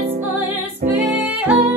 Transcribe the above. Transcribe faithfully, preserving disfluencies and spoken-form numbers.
Must be.